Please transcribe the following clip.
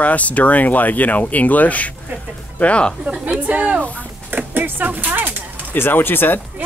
During, like, you know, English. Yeah. Me too. They're so fun. Is that what you said?